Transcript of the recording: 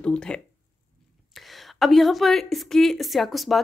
है। अब यहाँ पर इसकी सियाक-ओ-सबाक।